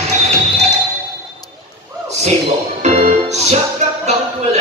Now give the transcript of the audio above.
Same ball. Shot clock down to 11.